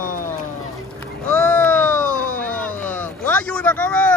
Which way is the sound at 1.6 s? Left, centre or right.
Centre.